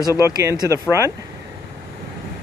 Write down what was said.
Here's a look into the front.